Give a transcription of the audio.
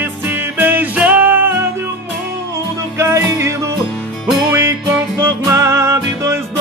Se beijando e o mundo caindo, um inconformado e dois.